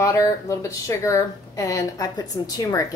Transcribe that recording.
Water, a little bit of sugar, and I put some turmeric.